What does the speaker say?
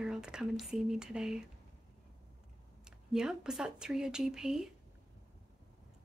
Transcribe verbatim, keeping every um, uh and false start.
To come and see me today. Yep, was that through your G P?